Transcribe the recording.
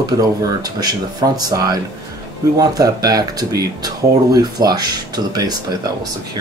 Flip it over to machine the front side. We want that back to be totally flush to the base plate that will secure.